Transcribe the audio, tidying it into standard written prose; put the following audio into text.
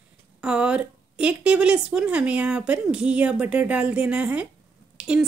और 1 table spoon हमें यहाँ पर घी या बटर डाल देना है। इन